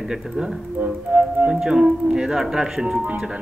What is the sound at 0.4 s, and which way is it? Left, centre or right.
Speech, centre.